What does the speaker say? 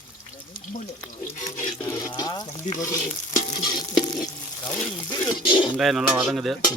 வெங்காயம் நல்லா வதங்குது.